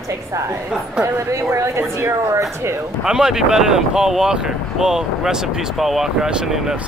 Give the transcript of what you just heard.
Size. I literally wear like a 0 or a 2. I might be better than Paul Walker. Well, rest in peace, Paul Walker. I shouldn't even have